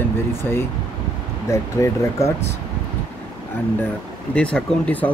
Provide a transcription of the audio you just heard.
Verify the trade records, and this account is